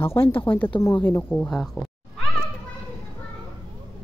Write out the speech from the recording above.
Kwenta-kwenta itong mga kinukuha ko.